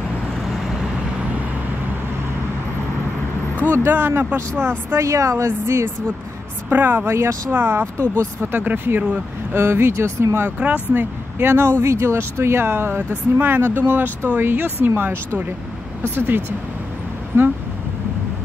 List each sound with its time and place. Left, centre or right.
3.5 s vehicle: left
3.9 s speech: right
4.9 s a woman's voice: right
6.7 s speech: right
7.1 s a woman's voice: right
7.5 s speech: right
8.5 s speech: right
9.5 s speech: right
10.6 s speech: right
11.0 s speech: right
11.8 s speech: right
17.3 s speech: right